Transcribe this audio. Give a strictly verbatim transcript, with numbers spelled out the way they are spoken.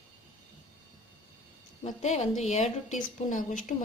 ಮತ್ತು ಒಂದು ಎರಡು ಟೀ ಸ್ಪೂನ್ ಆಗುವಷ್ಟು.